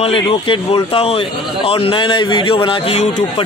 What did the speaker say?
Advocate बोलता हूँ और नए नए वीडियो बना के यूट्यूब पर।